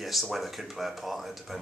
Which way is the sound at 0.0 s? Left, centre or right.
Centre.